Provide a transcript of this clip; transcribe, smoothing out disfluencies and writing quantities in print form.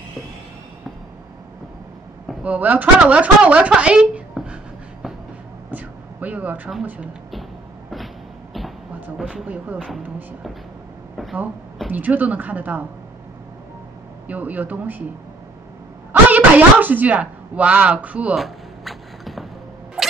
我要穿了，我要穿了，我要穿！哎，我以为我要穿过去了。哇，走过去会有什么东西啊？哦，你这都能看得到，有东西啊！一把钥匙居然，哇，酷！